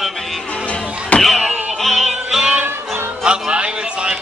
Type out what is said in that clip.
Me. Yo ho, yo ho, a pirate's life.